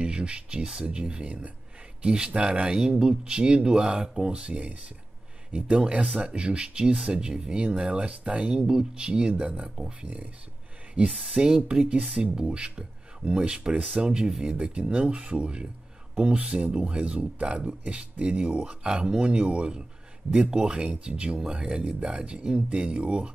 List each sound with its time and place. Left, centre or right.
0.0 s speech: right
2.0 s speech: right
5.5 s speech: right
10.0 s speech: right
11.2 s speech: centre
16.8 s speech: right